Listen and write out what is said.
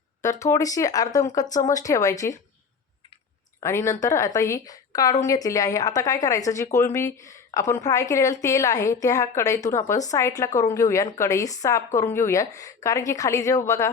तर थोडीशी अर्धम कच्चमच ठेवायची आणि नंतर आता ही काढून घेतलेली आहे. आता काय करायचं, जी कोळंबी आपण फ्राय केलेलं तेल आहे ते ह्या कढईतून आपण साईडला करून घेऊया आणि कढई साफ करून घेऊया, कारण की खाली जे बघा.